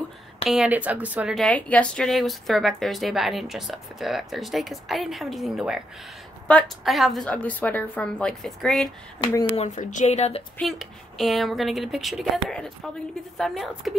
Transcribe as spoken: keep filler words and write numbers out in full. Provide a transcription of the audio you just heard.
And it's Ugly Sweater Day. Yesterday was Throwback Thursday, but I didn't dress up for Throwback Thursday because I didn't have anything to wear. But I have this ugly sweater from like fifth grade. I'm bringing one for Jada that's pink, and we're gonna get a picture together, and it's probably gonna be the thumbnail. It's gonna be